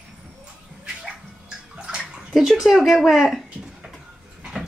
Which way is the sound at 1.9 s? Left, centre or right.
Centre.